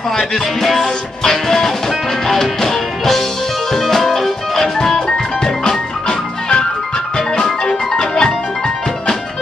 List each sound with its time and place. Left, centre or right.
0.3 s music: centre